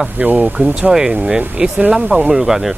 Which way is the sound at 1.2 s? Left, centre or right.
Centre.